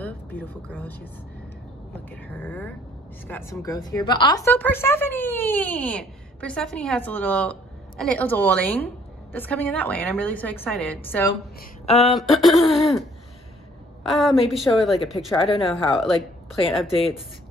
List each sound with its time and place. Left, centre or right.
0.0 s a sound: centre
2.0 s a woman's voice: centre
11.8 s speech: left
12.1 s a woman's voice: centre
14.0 s a woman's voice: centre